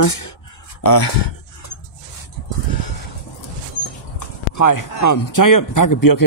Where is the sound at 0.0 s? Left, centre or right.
Left.